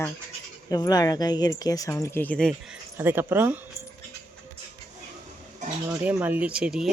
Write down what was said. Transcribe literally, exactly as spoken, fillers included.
எவ்வளோ அழகாக இயற்கையாக சவுண்ட் கேட்குது. அதுக்கப்புறம் நம்மளுடைய மல்லி செடியை.